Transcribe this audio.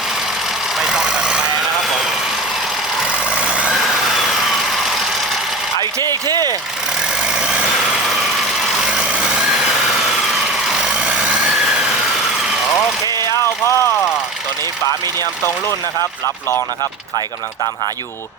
ไม่ต้องดัดแปลงนะครับผม เอาอีกที่อีกที่ โอเคเอาพ่อ ตัวนี้ฝามีเนียมตรงรุ่นนะครับ รับรองนะครับ ใครกำลังตามหาอยู่